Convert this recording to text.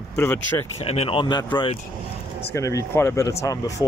Bit of a trek, and then on that road it's going to be quite a bit of time before